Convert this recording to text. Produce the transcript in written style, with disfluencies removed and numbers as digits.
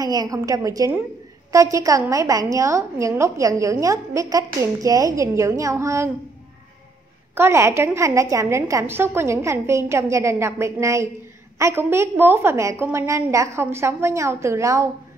2019. Tôi chỉ cần mấy bạn nhớ, những lúc giận dữ nhất, biết cách kiềm chế, gìn giữ nhau hơn. Có lẽ Trấn Thành đã chạm đến cảm xúc của những thành viên trong gia đình đặc biệt này. Ai cũng biết bố và mẹ của Minh Anh đã không sống với nhau từ lâu.